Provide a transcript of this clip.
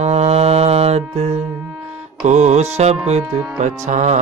को शब्द पछाण।